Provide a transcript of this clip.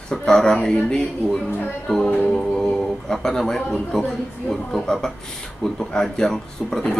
Sekarang ini untuk apa namanya, untuk ajang Super 7.